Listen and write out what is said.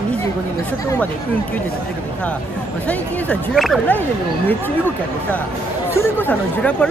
25年の初頭まで運休って言ってたけどさ、最近さ、ジュラパライドにもめっちゃ動きあってさ、それこそジュラパ。